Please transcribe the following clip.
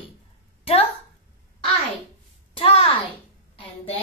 T, I, tie. And then